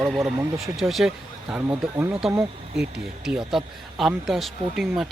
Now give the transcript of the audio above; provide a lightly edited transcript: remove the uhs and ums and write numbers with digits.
বড় বড় মণ্ডপসজ্জা হয়েছে, তার মধ্যে অন্যতম এটি একটি, অর্থাৎ আমতা স্পোর্টিং মাঠে।